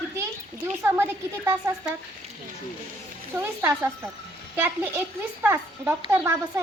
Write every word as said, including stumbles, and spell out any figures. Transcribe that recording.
किती दिवसामध्ये किती तास असतात? चोवीस तास असतात. त्यातले एकवीस तास डॉक्टर बाबासाहेब.